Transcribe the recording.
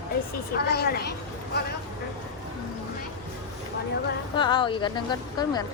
ไอ้40ได้เท่าไหร่ พอแล้ว พอแล้วก็ ก็เอาอีกอันหนึ่งก็เหมือน